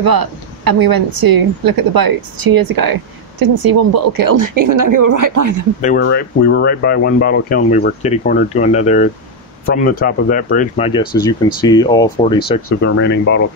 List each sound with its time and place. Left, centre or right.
0.0 s a woman's voice: right
5.8 s speech: centre